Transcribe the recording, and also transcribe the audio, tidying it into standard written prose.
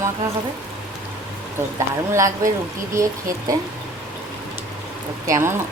মাখা হবে। তো দারুণ লাগবে রুটি দিয়ে খেতে। তো কেমন?